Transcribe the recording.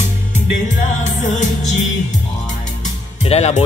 Để lá rơi chi hoài. Thì đây là bộ.